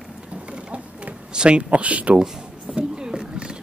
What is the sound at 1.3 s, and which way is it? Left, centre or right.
Speech, right.